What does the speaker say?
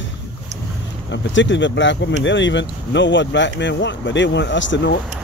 And particularly with black women, they don't even know what black men want, but they want us to know.